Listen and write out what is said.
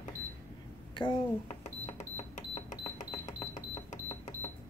Go.